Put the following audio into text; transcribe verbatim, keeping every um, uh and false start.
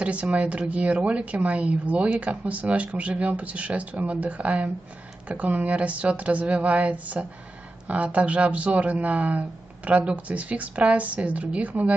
Смотрите мои другие ролики, мои влоги, как мы с сыночком живем, путешествуем, отдыхаем, как он у меня растет, развивается. А также обзоры на продукты из Fix Price, из других магазинов.